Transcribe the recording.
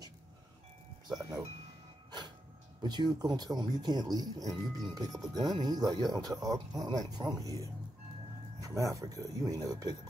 Side note. But you gonna tell him you can't leave and you can pick up a gun? And he's like, yo, I ain't from here. I'm from Africa. You ain't never pick up